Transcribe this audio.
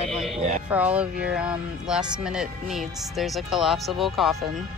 Yeah. For all of your last minute needs, there's a collapsible coffin.